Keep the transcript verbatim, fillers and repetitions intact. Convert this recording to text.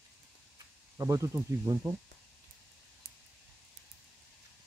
A bătut un pic vântul.